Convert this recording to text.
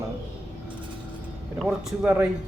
പിന്നെ കുറച്ച് വെറൈറ്റി.